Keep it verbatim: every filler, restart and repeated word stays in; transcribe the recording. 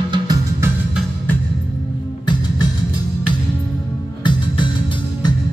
(no speech)